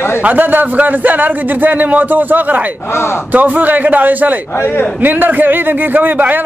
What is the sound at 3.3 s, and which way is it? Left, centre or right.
A man's voice, right.